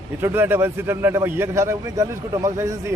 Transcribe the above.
ఎట్లుంటుందంటే పరిస్థితి ఎట్లుందంటే మాకు ఇయ్యక శాతం మేము గల్లీసుకుంటాం, మాకు లైసెన్స్.